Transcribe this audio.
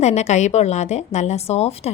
തന്നെ കൈ പൊള്ളാതെ നല്ല സോഫ്റ്റ്.